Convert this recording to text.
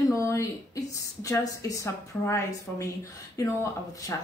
It's just a surprise for me. I was just